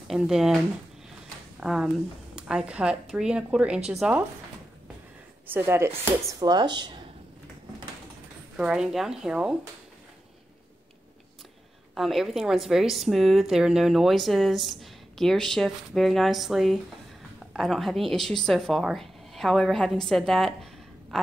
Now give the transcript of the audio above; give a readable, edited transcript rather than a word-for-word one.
And then I cut 3¼ inches off so that it sits flush for riding downhill. Everything runs very smooth. There are no noises. Gears shift very nicely. I don't have any issues so far. However, having said that,